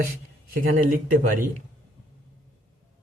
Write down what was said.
সেখানে লিখতে পারি।